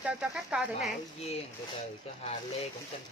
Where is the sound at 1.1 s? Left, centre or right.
Left.